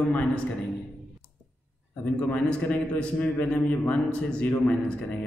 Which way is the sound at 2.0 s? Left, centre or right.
Left.